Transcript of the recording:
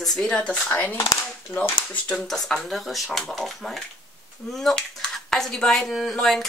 Es ist weder das eine hier noch bestimmt das andere. Schauen wir auch mal. No. Also die beiden neuen